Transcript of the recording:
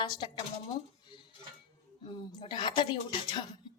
Last একটা মোমো, ওটা হাতা দিয়ে উঠাতে হবে।